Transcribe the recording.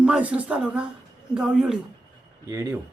माळशिरस तालुका, गाव येळीव. येडीव.